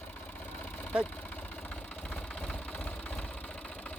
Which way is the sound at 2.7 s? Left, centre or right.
Left.